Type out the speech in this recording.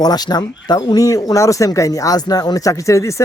পলাশ নাম। তা উনি ওনারও সেম কাহিনী, আজ না উনি চাকরি ছেড়ে দিয়েছে।